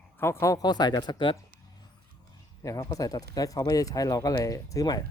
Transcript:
เขาใส่แต่สเกิร์ต เนี่ยครับเขาใส่แต่สเกิร์ตเขาไม่ได้ใช้เราก็เลยซื้อใหม่